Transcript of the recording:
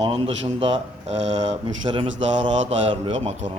Onun dışında müşterimiz daha rahat ayarlıyor makarna.